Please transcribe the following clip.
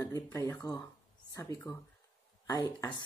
Nag-reply ako. Sabi ko, I as